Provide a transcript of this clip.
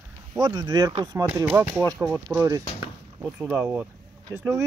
Вот в дверку смотри, в окошко, вот прорезь. Вот сюда вот. Если увидишь.